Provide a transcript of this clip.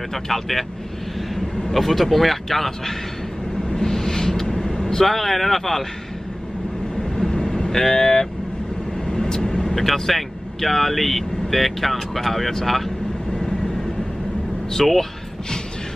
Vet vad kallt det är. Jag får ta på mig jackan alltså. Så här är det i alla fall. Jag kan sänka lite kanske här, så här. Så.